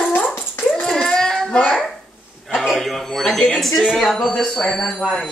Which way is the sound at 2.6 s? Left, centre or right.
Centre.